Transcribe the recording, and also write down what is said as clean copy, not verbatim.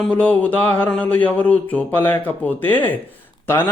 ఉదాహరణలు ఎవరూ చూపలేకపోతే తన